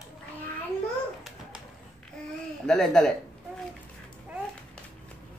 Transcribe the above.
Ayan mo. Dali, dali.